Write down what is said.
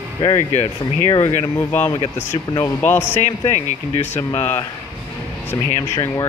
Very good. From here, we're gonna move on. We got the Supernova ball. Same thing. You can do some hamstring work.